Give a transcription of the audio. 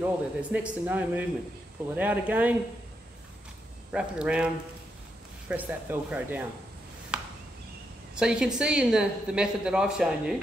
All there, there's next to no movement. Pull it out again, wrap it around, press that Velcro down. So you can see in the method that I've shown you,